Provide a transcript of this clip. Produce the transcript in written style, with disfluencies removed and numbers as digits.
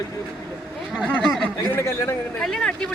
എങ്ങനെയുണ്ട് കല്യാണം? എങ്ങനെയുണ്ട്? കല്യാണം അടിപൊളി.